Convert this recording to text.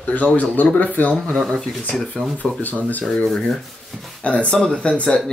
There's always a little bit of film. I don't know if you can see the film. Focus on this area over here. And then some of the thinset,